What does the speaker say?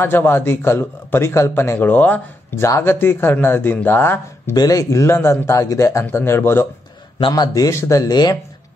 ಸಮಾಜವಾದಿ ಪರಿಕಲ್ಪನೆಗಳು ಜಾಗತೀಕರಣದಿಂದ ಬೆಲೆ ಇಲ್ಲದಂತಾಗಿದೆ ಅಂತಂದು ಹೇಳ್ಬೋದು. ನಮ್ಮ ದೇಶದಲ್ಲಿ.